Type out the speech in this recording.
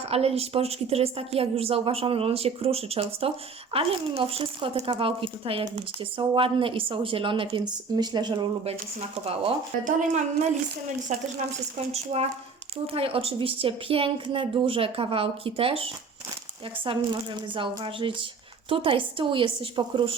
Ale liść porzeczki też jest taki, jak już zauważam, że on się kruszy często, ale mimo wszystko te kawałki tutaj, jak widzicie, są ładne i są zielone, więc myślę, że Lulu będzie smakowało. Dalej mam melisę. Melisa też nam się skończyła. Tutaj oczywiście piękne, duże kawałki też, jak sami możemy zauważyć. Tutaj z tyłu jest coś pokruszone.